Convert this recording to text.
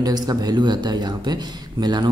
Index का value रहता है यहाँ पे मेलानो।